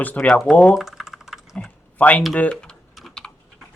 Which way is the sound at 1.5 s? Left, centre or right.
Centre.